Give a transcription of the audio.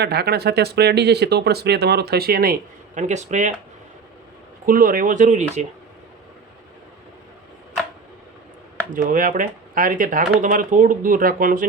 ઢાંકણા સાથે સ્પ્રે અડી જશે તો પણ સ્પ્રે તમારો થશે નહીં, કારણ કે સ્પ્રે ખુલ્લો રહેવો જરૂરી છે. જો હવે આપણે આ રીતે ઢાંકણું તમારે થોડુંક દૂર રાખવાનું છે.